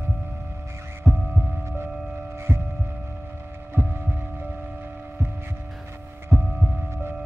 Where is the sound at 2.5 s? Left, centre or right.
Right.